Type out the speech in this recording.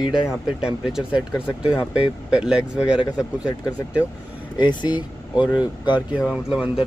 है, यहाँ पे टेम्परेचर सेट कर सकते हो, यहाँ पे लेग्स वगैरह का सब कुछ सेट कर सकते हो, एसी और कार की हवा मतलब अंदर।